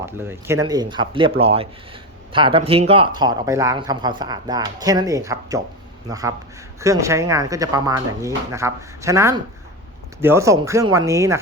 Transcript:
อดเลยแค่นั้นเองครับ เรียบร้อย ถาดน้ำทิ้งก็ถอดออกไปล้างทำความสะอาดได้ แค่นั้นเองครับจบนะครับ เครื่องใช้งานก็จะประมาณอย่างนี้นะครับ ฉะนั้น เดี๋ยวส่งเครื่องวันนี้นะ